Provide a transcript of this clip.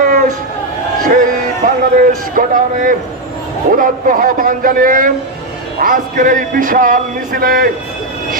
সেই বাংলাদেশ গঠনের উদাত্ত আহ্বান জানিয়ে আজকের এই বিশাল মিছিলে।